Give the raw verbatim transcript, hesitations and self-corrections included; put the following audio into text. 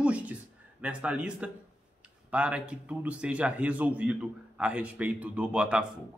Ajustes nesta lista para que tudo seja resolvido a respeito do Botafogo.